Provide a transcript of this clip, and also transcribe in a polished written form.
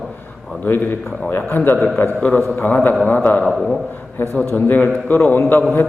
너희들이 약한 자들까지 끌어서 강하다 강하다라고 해서 전쟁을 끌어온다고 해도.